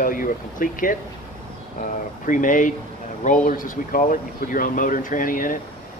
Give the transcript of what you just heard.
Sell you a complete kit, pre-made rollers as we call it. You put your own motor and tranny in it.